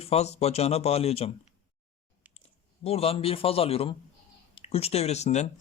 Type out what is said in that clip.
Faz bacağına bağlayacağım. Buradan bir faz alıyorum. Güç devresinden.